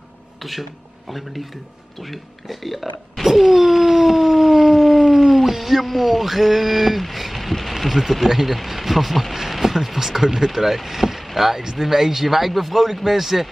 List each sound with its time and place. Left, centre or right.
0.4 s speech: centre
2.0 s speech: centre
3.3 s a sound: centre
7.6 s a man's voice: centre